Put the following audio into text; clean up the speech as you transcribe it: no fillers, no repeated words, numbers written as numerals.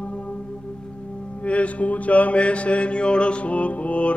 Escúchame, Señor, socorre.